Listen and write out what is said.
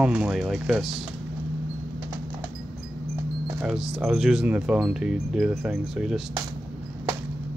Like this. I was using the phone to do the thing, so you just.